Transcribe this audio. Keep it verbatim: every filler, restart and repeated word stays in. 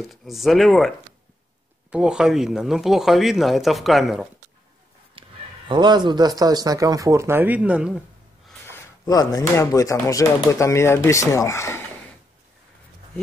Заливать. Плохо видно. Ну, плохо видно, это в камеру. Глазу достаточно комфортно видно. Ну, ладно, не об этом. Уже об этом я объяснял.